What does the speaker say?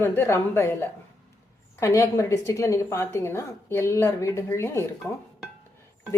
வந்து ரம்ப இலை. கன்னியாகுமரி டிஸ்ட்ரிக்டில் நீங்கள் பார்த்தீங்கன்னா எல்லார் வீடுகள்லையும் இருக்கும். இது.